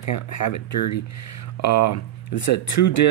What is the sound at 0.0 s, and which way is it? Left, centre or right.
Speech, left.